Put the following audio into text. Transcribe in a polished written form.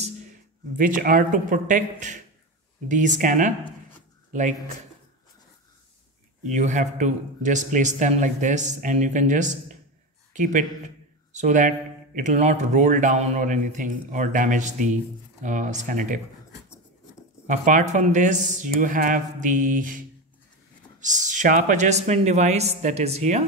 Which are to protect the scanner. Like you have to just place them like this, and you can just keep it so that it will not roll down or anything or damage the scanner tip. Apart from this, you have the sharp adjustment device that is here.